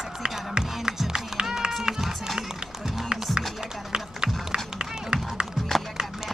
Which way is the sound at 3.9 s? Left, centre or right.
Centre.